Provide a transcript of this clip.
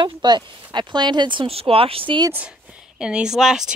But I planted some squash seeds in these last two.